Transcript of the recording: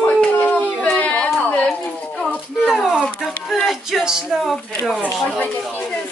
Labda, pöttyös labda!